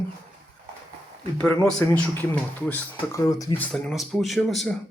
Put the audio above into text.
І переносимо в іншу кімнату. Ось така от відстань у нас вийшла.